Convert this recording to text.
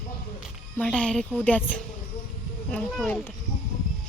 मग डायरेक्ट उद्याच मग होईल तर.